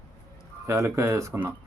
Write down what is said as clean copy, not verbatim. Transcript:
యాలక్కాయ వేసుకుందాం.